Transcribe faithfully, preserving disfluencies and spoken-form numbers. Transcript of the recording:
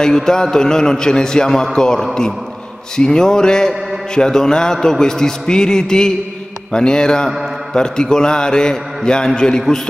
Aiutato e noi non ce ne siamo accorti. Signore ci ha donato questi spiriti in maniera particolare, gli angeli custodi.